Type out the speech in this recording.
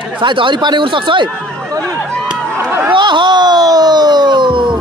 सायद हरिपानी हुन सक्छ है। ओहो।